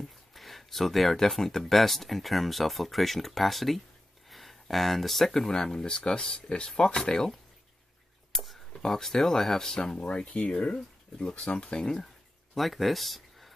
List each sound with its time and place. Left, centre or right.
0.3 s a sound: centre
1.1 s speech: centre
4.3 s a sound: centre
5.5 s speech: left
8.3 s speech: centre
9.9 s speech: left
12.5 s speech: centre